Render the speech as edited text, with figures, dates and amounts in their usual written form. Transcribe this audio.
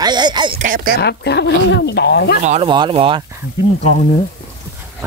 Ê, kẹp kẹp. Kẹp bò nó bò nó bò nó bò. Chín con nữa.